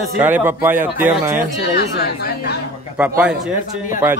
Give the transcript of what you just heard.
Care papaya tierna, Papaya. Papaya.